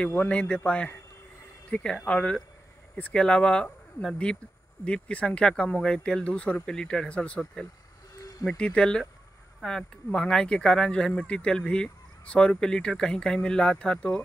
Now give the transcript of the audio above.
वो नहीं दे पाए हैं, ठीक है। और इसके अलावा न दीप की संख्या कम हो गई। तेल 200 रुपये लीटर है सरसों तेल। मिट्टी तेल महंगाई के कारण जो है मिट्टी तेल भी 100 रुपये लीटर कहीं कहीं मिल रहा था, तो।